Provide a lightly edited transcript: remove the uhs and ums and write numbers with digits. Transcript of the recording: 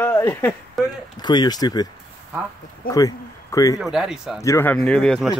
Kui, you're stupid. Huh? Kui, Kui. Your daddy's son. You don't have nearly as much.